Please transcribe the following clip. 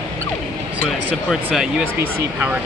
So it supports USB-C power.